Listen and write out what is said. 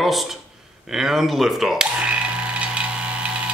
And lift off.